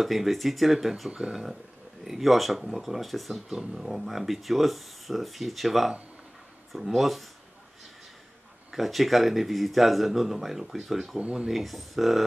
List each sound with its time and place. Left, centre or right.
0.0 s speech: centre
1.1 s speech: right
2.0 s speech: centre
8.7 s speech: centre
11.1 s speech: right
11.4 s speech: centre